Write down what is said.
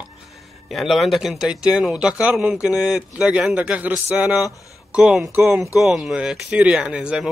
يعني لو عندك انتيتين وذكر ممكن تلاقي عندك آخر السنة كوم كوم كوم كثير، يعني زي ما.